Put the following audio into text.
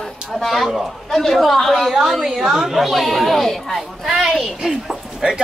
係咪啊？跟住貝兒咯，貝兒咯。係。係。